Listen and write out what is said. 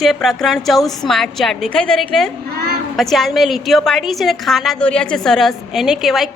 છે પ્રકરણ 14, smart chart. દેખાય દરેકને? પછી આજ મેં લીટીઓ પાડી છે ને ખાના દોર્યા છે સરસ, એને કહેવાય.